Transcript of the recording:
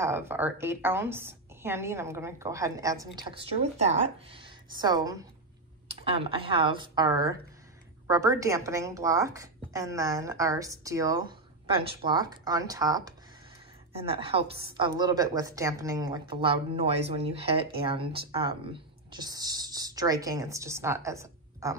Have our 8 ounce handy, and I'm gonna go ahead and add some texture with that. So I have our rubber dampening block and then our steel BenchBlokz on top, and that helps a little bit with dampening like the loud noise when you hit and just striking. It's just not as